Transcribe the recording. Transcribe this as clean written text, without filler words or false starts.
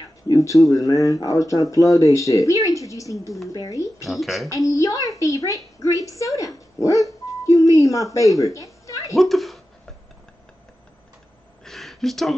YouTubers, man. I was trying to plug they shit. We're introducing blueberry, peach, and your favorite, grape soda. What? You mean my favorite? Get started. What the? She's talking.